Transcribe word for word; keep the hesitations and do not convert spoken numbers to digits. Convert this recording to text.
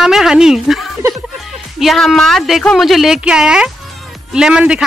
है हनी। ये हमाद देखो मुझे लेके आया है, लेमन दिखा।